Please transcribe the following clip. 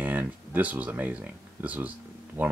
And this was amazing. This was one of